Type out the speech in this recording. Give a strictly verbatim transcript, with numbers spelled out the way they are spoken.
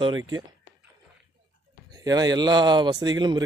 வரைக்கும். ஏன்னா எல்லா வசதிகளும் இருக்கு.